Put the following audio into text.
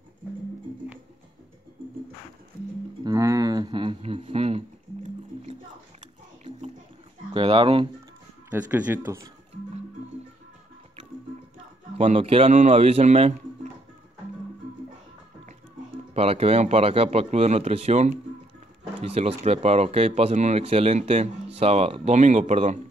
Quedaron exquisitos. Cuando quieran uno, avísenme para que vengan para acá, para el Club de Nutrición, y se los preparo, ok. Pasen un excelente sábado, domingo, perdón.